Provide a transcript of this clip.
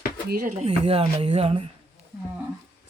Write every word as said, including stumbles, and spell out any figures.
വീഴല്ലേ. ഇതാണ് ഇതാണ്. ആ.